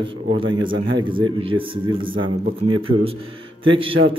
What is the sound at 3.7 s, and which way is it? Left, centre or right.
Speech, right.